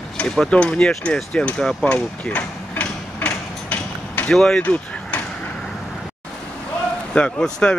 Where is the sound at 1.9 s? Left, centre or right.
Centre.